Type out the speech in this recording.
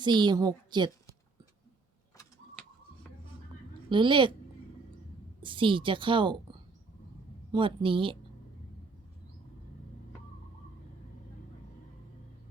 467 หรือเลข 4จะเข้า งวดนี้